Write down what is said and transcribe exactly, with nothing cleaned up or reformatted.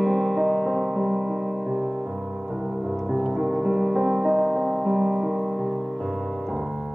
(no speech)